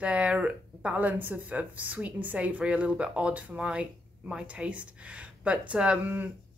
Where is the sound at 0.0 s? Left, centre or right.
Centre.